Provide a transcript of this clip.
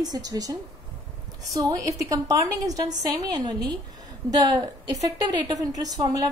Situation. So if the compounding is done semiannually, the effective rate of interest formula